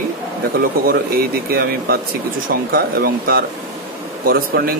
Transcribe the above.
দেখো, লক্ষ্য করো, এই দিকে আমি পাচ্ছি কিছু সংখ্যা এবং তার করসপন্ডিং।